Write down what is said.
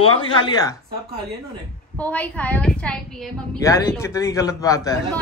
पोहा भी खा लिया? सब खा लिया इन्होंने। पोहा ही खाया, बस चाय पिए मम्मी। यार ये कितनी गलत बात है।